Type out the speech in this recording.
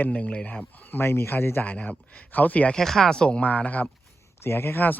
นหนึ่งเลยนะครับ ไม่มีค่าใช้จ่ายนะครับ เขาเสียแค่ค่าส่งมานะครับ เสียแค่ค่า